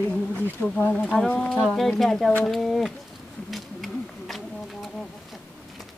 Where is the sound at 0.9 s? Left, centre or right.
Centre.